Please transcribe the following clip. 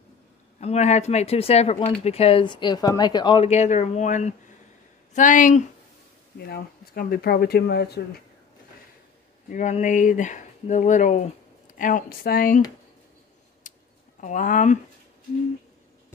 I'm going to have to make two separate ones because if I make it all together in one thing, you know, it's going to be probably too much. You're going to need the little ounce thing, a lime.